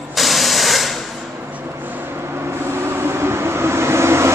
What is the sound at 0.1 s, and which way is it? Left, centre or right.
Spray, centre.